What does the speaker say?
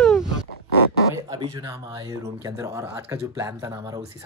भाई अभी जो ना हम आए रूम के अंदर और आज का जो प्लान था ना हमारा उसी।